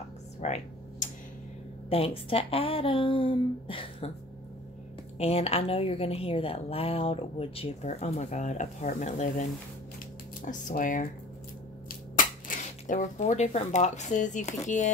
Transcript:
Right. Thanks to Adam. And I know you're going to hear that loud woodchipper. Oh my God, apartment living. I swear. There were 4 different boxes you could get.